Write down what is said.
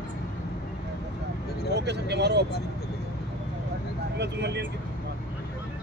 Okay sir, मारो आप। मैं।